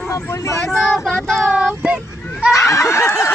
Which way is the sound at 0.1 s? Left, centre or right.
Left.